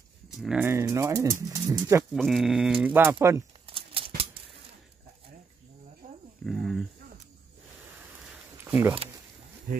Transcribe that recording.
Này nói chắc bằng 3 phân. Ừ. Không được.